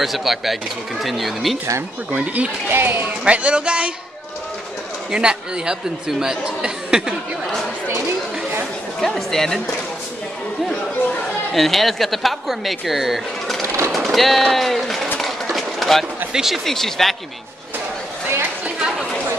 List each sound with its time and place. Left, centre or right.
0.0 s speech: centre
2.1 s speech: right
2.7 s speech: right
3.3 s speech: right
5.1 s speech: centre
9.0 s speech: centre
11.5 s speech: centre
13.7 s a sound: right
13.9 s speech: centre
15.5 s a sound: centre
16.3 s speech: centre
18.8 s chatter: centre